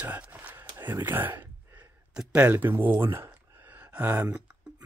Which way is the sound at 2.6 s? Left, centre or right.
Right.